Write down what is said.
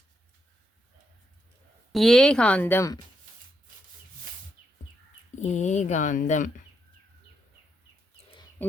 Ekantham. Ekantham.